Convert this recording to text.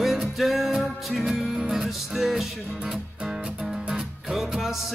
Went down to the station, caught myself.